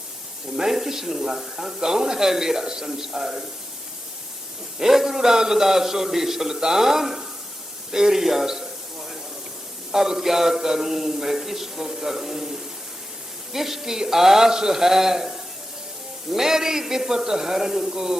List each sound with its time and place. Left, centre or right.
0.5 s a man's voice: centre
4.8 s a man's voice: centre
7.9 s a sound: centre
9.9 s a man's voice: centre